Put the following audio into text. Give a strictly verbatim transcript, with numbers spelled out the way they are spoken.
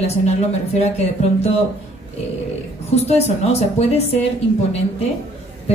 Relacionarlo me refiero a que de pronto, eh, justo eso, ¿no? O sea, puede ser imponente,